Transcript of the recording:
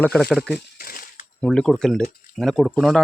ഇടയ്ക്കിടയ്ക്ക് നുള്ളി കൊടുക്കലുണ്ട്. അങ്ങനെ കൊടുക്കുന്നതുകൊണ്ടാണ്.